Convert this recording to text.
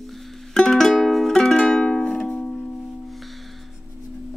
(no speech)